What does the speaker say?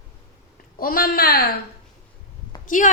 ও মাম্মা, কি?